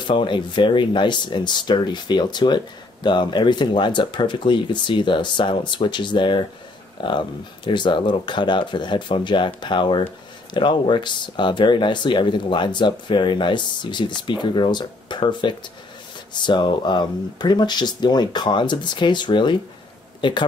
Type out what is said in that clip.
Phone a very nice and sturdy feel to it. Everything lines up perfectly. You can see the silent switches there. There's a little cutout for the headphone jack, power. It all works very nicely. Everything lines up very nice. You can see the speaker grills are perfect. So pretty much just the only cons of this case, really, it covers.